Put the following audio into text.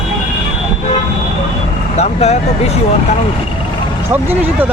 দামটা এত বেশি হওয়ার কারণ কি? সব জিনিসই তো।